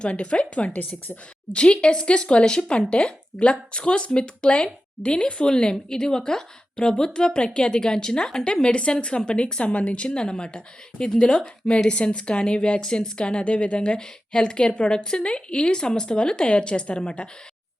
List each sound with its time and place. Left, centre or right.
0.0 s a woman's voice: left
0.7 s a woman's voice: left
1.5 s a woman's voice: left
8.6 s a woman's voice: left
10.2 s a woman's voice: centre